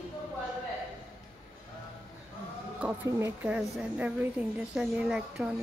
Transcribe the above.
Coffee makers and everything. They sell electronics.